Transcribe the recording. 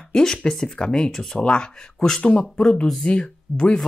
Especificamente, o solar costuma produzir.